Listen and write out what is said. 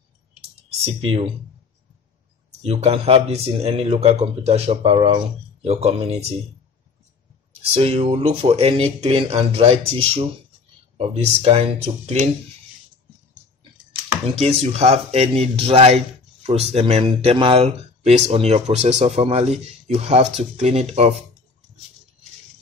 CPU. You can have this in any local computer shop around your community. So you will look for any clean and dry tissue of this kind to clean in case you have any dry thermal paste on your processor formerly. You have to clean it off.